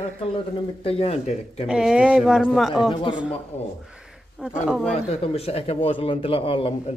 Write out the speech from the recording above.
En löytänyt mitään jäänteitäkään. Ei varmaan oo. Ei varmaan oo. Ainut vaihtoehto, missä ehkä voisi olla, niin tällä alla, mutta en.